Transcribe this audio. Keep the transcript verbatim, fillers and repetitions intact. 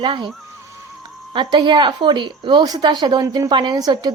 आहे. आता ह्या फोडी व्यवस्थित अशा दोन तीन पाण्याने स्वच्छ.